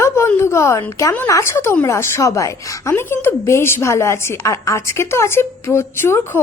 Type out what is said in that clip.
বন্ধুগণ, কেমন আছো তোমরা সবাই? আমি কিন্তু বেশ ভালো আছি। আর আজকে তো আছি প্রচুর।